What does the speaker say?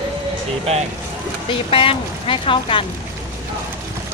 ตีแป้ง ตีแป้งให้เข้ากัน